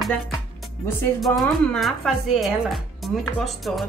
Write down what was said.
Vocês vão amar fazer ela, muito gostosa.